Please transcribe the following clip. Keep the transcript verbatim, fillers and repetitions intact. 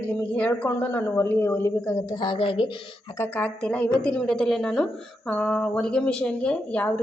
ನಿಮಗೆ ಹೇಳ್ಕೊಂಡು ನಾನು ಹೊಲಿ ಹೊಲಿಬೇಕಾಗುತ್ತೆ, ಹಾಗಾಗಿ ಹಾಕೋಕ್ಕಾಗ್ತಿಲ್ಲ. ಇವತ್ತಿನ ವಿಡಿಯೋದಲ್ಲಿ ನಾನು ಹೊಲಿಗೆ ಮಿಷನ್ಗೆ ಯಾವ.